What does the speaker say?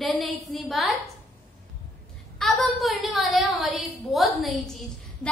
Done है इतनी बात। अब हम पढ़ने वाले हैं हमारी एक बहुत नई चीज।